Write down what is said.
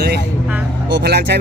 ฮะ โอ้ พลาญชัย